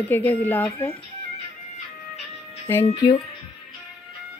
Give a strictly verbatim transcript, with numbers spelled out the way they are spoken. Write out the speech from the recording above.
के खिलाफ है। Thank you.